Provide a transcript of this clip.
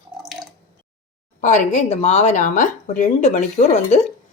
பாருங்கள், இந்த மாவை நாம் ஒரு 2 மணிக்கூர் வந்து